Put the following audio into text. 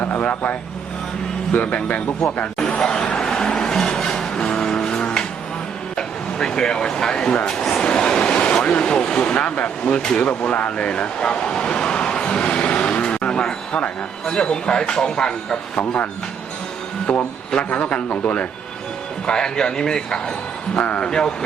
เอารับไว้ เผื่อแบ่งพวกกัน ไม่เคยเอามาใช้ นะ อ๋อนี่มันถูกน้ำแบบมือถือแบบโบราณเลยนะ ครับ ประมาณเท่าไหร่ฮะ อันนี้ผมขาย2,000ครับ 2,000ตัวราคาเท่ากันสองตัวเลย ผมขายอันเดียวอันนี้ไม่ได้ขาย อ่า อันนี้เอา